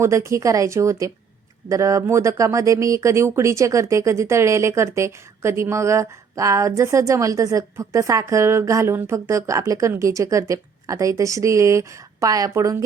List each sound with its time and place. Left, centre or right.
0.0 s speech: right